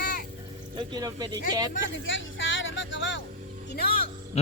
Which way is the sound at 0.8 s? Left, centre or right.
Centre.